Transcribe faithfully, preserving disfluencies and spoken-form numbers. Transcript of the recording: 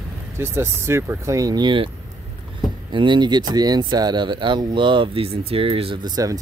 Just a super clean unit. And then you get to the inside of it. I love these interiors of the seventeen.